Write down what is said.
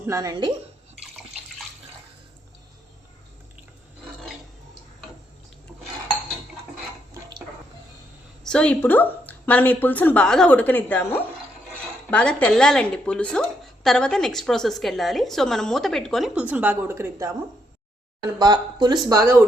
So ఇప్పుడు మనం ఈ పులుసును బాగా ఉడకనిద్దాము. బాగా తెల్లాలండి పులుసు. తర్వాత నెక్స్ట్ ప్రాసెస్కి వెళ్ళాలి. సో మనం మూత పెట్టుకొని పులుసును బాగా ఉడకనిద్దాము. పులుసు బాగా.